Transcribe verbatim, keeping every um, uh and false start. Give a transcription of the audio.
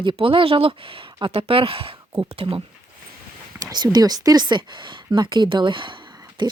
Полежало, а тепер коптимо. Сюди ось тирси накидали.